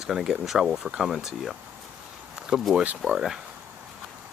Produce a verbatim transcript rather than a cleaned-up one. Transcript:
Gonna get in trouble for coming to you. Good boy, Sparta.